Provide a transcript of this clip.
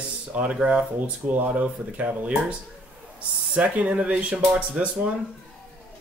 Autograph, old school auto for the Cavaliers. Second innovation box, this one.